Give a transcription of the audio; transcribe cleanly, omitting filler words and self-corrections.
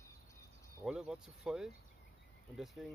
Rolle war zu voll und deswegen.